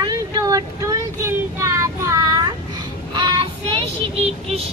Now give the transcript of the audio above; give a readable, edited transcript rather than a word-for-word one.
Total जिंदा धाम, ऐसे श्री कृष्ण।